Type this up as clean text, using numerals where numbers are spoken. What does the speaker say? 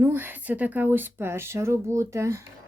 Ну, це така ось перша робота.